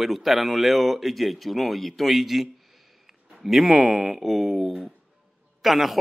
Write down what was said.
Hwɛɖotanánɔ lɛ́ɛ ɔ́, é jɛ jǒnɔ yětɔn yí jí. Mǐ mɔ kannaxɔ.